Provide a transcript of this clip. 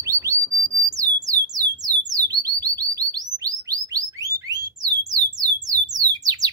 (no speech)